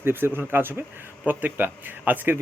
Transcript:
স্লিভসের portion কাজ হবে প্রত্যেকটা। আজকের।